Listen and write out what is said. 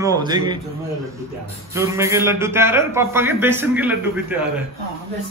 हो जाएंगे। चूरमे के लड्डू तैयार है और पापा के बेसन के लड्डू भी तैयार है। हाँ।